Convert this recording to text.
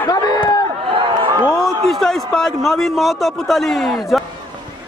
उत्कृष्ट स्पाइक नवीन महतो पुतली।